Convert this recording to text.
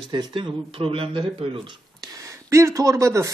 Test değil mi? Bu problemler hep böyle olur. Bir torbada